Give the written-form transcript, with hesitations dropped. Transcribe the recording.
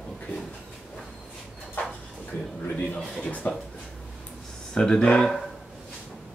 Okay. Okay, I'm ready now. Okay, start. Saturday.